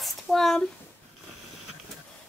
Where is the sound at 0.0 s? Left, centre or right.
Centre.